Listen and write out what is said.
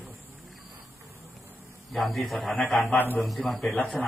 ยามที่สถานการณ์บ้านเมืองที่มันเป็นลักษณะ